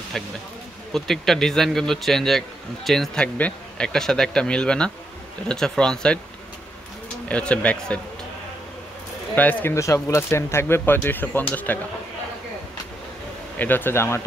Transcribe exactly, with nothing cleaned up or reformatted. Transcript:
থাকবে। প্রত্যেকটা ডিজাইন কিন্তু চেঞ্জ চেঞ্জ থাকবে, একটার সাথে একটা মিলবে না। এটা হচ্ছে ফ্রন্ট সাইড, এটা হচ্ছে back side. Price কিন্তু সবগুলো সেম থাকবে, পঁয়ত্রিশশো পঞ্চাশ টাকা। এটা হচ্ছে জামাটা।